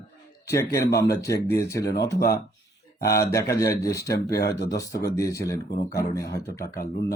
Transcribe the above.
চেকের মামলা চেক দিয়েছিলেন, অথবা দেখা যায় যে স্ট্যাম্পে হয়তো দস্তখত দিয়েছিলেন, কোনো কারণে হয়তো টাকা লোন।